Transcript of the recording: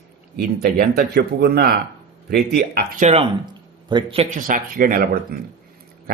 ఇంత ఎంత చెప్పుకున్నా ప్రతి అక్షరం ప్రత్యక్ష సాక్షిగా నిలబడుతుంది.